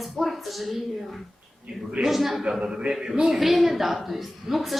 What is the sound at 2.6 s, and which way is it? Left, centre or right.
Speech, right.